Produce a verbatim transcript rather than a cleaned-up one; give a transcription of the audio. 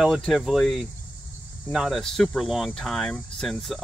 Relatively not a super long time since